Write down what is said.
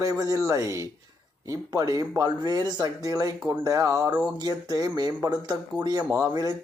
குறைவதில்லை. இப்படி பல்வேறு சக்திகளை கொண்ட ஆரோக்கியத்தை மேம்படுத்தக்கூடிய மாவிலை.